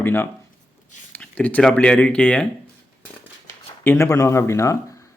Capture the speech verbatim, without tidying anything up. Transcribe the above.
அப்படின்னா, திருச்சிராப்பள்ளி அறிவிக்கையை என்ன பண்ணுவாங்க அப்படின்னா.